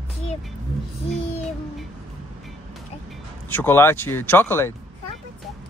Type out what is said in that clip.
Chocolate, chocolate?